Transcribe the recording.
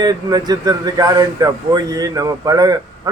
நட்சத்திரத்துக்காரன்ட்ட போய் நம்ம பழக.